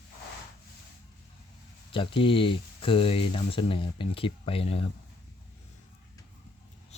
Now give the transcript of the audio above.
จากที่เคยนำเสนอเป็นคลิปไปนะครับ